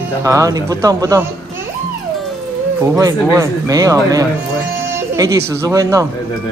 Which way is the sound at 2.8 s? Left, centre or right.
Centre.